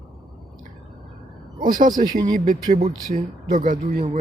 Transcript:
W Osace się niby przywódcy dogadują.